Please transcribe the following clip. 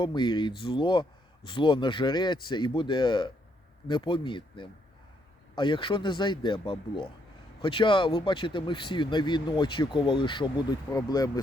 Утихомирить зло, зло нажереться і буде непомітним. А якщо не зайде бабло? Хоча, ви бачите, ми всі на війну очікували, що будуть проблеми.